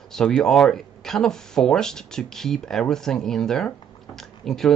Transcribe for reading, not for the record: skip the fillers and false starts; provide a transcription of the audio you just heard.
So you are kind of forced to keep everything in there, including